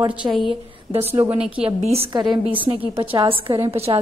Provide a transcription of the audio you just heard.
और चाहिए। 10 लोगों ने की, अब 20 करें, 20 ने की 50 करें, 50।